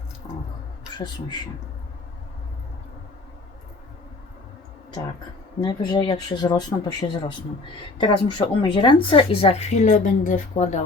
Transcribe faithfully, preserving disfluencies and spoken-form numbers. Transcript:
Och, przesuń się. Tak. Najwyżej jak się zrosną, to się zrosną. Teraz muszę umyć ręce i za chwilę będę wkładała.